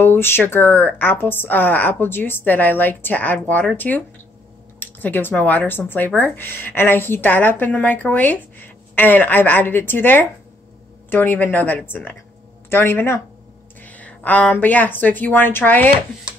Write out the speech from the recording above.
Sugar apple juice that I like to add water to. So it gives my water some flavor. And I heat that up in the microwave, and I've added it to there. Don't even know that it's in there. Don't even know. But yeah, so if you want to try it,